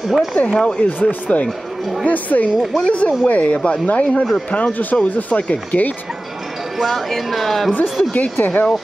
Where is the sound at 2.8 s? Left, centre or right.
Left.